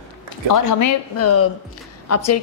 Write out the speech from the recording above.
और हमें आपसे।